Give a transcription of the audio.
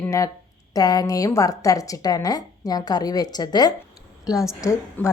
പിന്നെ തേങ്ങയും വറുത്തരച്ചിട്ടാണ് ഞാൻ കറി വെച്ചത്. ലാസ്റ്റ്.